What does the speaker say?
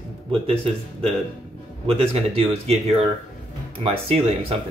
What this is going to do is give your mycelium something.